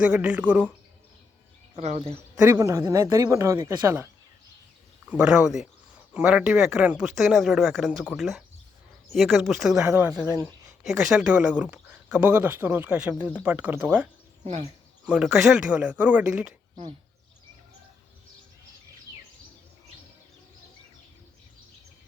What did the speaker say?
का डिलीट करू? राहू द्या. तरी पण राहू दे. नाही, तरी पण राहू दे. कशाला? बरं, राहू दे. मराठी व्याकरण पुस्तक ना तुझ्याकडे व्याकरणचं कुठलं? एकच पुस्तक 10 10 वाचायचं आणि हे कशाला ठेवलं ग्रुप? का बघत असतो रोज काय शब्द पाठ करतो का? नाही. मग कशाला ठेवलं? करू का डिलीट? हं.